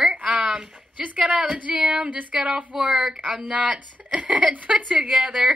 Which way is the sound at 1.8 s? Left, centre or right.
Right.